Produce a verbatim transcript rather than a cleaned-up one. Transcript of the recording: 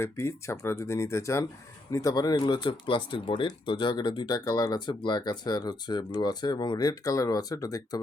Pitch. আপনারা যদি নিতে চান নিতে পারেন। এগুলো হচ্ছে প্লাস্টিক বডির। তো যাই হোক, এটা দুইটা কালার আছে, ব্ল্যাক আছে আর হচ্ছে ব্লু আছে এবং রেড কালারও আছে। এটা দেখতে হবে।